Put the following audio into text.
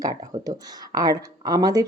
কাটা হতো। আর আমাদের।